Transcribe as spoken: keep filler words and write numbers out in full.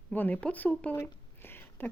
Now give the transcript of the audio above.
Вони поцупили. Так.